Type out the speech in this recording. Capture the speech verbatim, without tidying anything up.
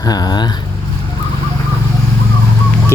หา